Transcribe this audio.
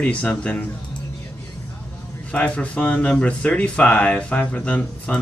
Something. 5 for Fun number 35. 5 for Fun.